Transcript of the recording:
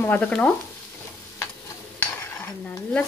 வதக்கணும். இது நல்லா.